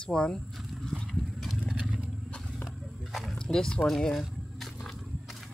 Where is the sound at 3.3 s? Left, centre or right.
Centre.